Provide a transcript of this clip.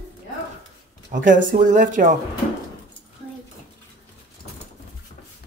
Yep. Okay, let's see what he left y'all. Wait.